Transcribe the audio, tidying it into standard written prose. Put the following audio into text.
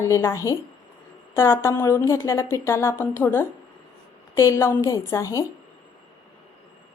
आलेलं आहे. तर आता मळून घेतलेल्या पिठाला आपण थोडं तेल लावून घ्यायचं आहे.